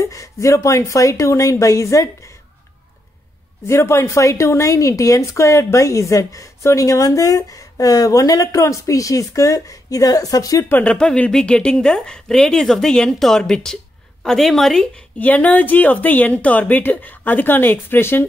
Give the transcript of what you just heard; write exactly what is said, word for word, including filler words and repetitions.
Zero point five two nine by Z, zero point five two nine into n square by Z. So நீங்கள் வந்து one electron ஸ்பீஷீஸ்க்கு இதை substitute பண்ணுறப்ப will be getting the radius of the nth orbit. அதே மாதிரி energy of the nth orbit, அதுக்கான expression.